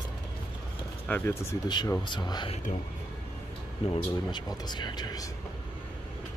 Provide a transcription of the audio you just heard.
I've yet to see the show, so I don't know really much about those characters.